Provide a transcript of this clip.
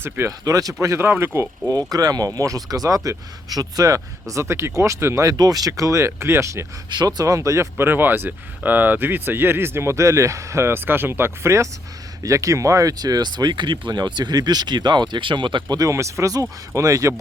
До речі, про гідравліку окремо можу сказати, що це за такі кошти найдовші клешні. Що це вам дає в перевазі? Дивіться, є різні моделі, скажімо так, фрез, які мають свої кріплення, оці грібішки. Да? От якщо ми так подивимось фрезу, у неї є.